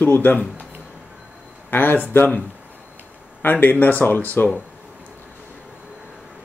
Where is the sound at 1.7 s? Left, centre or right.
Left.